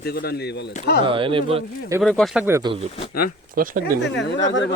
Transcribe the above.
হ্যাঁ, এবারে কষ্ট লাগবে না তো হুজুর? হ্যাঁ? কষ্ট লাগবে না।